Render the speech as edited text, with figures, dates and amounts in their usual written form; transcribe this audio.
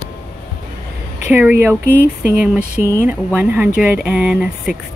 Karaoke singing machine, $160.